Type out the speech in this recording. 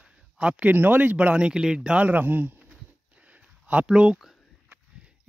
आपके नॉलेज बढ़ाने के लिए डाल रहा हूँ। आप लोग।